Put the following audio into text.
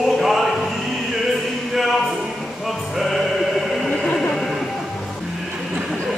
Sogar hier in der Unterwelt.